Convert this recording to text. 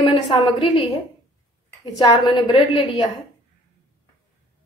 मैंने सामग्री ली है, ये 4 मैंने ब्रेड ले लिया है।